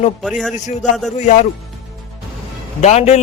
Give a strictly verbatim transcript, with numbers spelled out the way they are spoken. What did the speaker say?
ಪರಿಹರಿಸುವುದಾದರೂ ಯಾರು? ದಾಂಡೇಲಿ.